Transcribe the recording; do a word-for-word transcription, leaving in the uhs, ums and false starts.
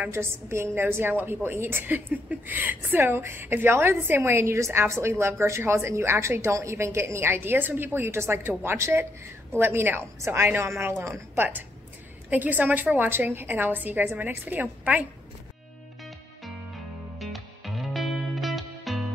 I'm just being nosy on what people eat. So if y'all are the same way and you just absolutely love grocery hauls and you actually don't even get any ideas from people, you just like to watch it, let me know so I know I'm not alone. But thank you so much for watching, and I will see you guys in my next video. Bye.